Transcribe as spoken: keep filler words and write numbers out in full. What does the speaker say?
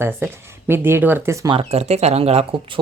असेल. मी दीडवरतीच मार्क करते, कारण गळा खूप छोटा.